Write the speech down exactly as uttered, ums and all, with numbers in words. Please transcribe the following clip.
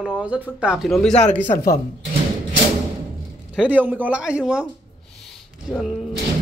Nó rất phức tạp thì nó mới ra được cái sản phẩm. Thế thì ông mới có lãi chứ đúng không? Chứ còn.